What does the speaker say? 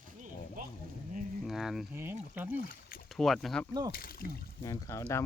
งาน ทวดนะครับ งานขาวดำ